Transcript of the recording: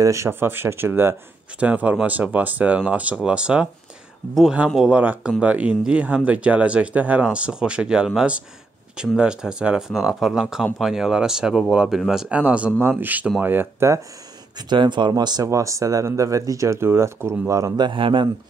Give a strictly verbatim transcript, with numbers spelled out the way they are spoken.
Belə şəffaf şəkildə kütləvi informasiya vasitələrinə açıqlasa, bu həm onlar haqqında indi, həm də gələcəkdə hər hansı xoşagəlməz kimlər tərəfindən aparılan kampaniyalara səbəb ola bilməz. Ən azından ictimaiyyətdə, kütləvi informasiya vasitələrində və digər dövlət qurumlarında həmən.